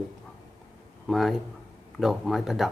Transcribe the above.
ไม้ ดอกไม้ประดับ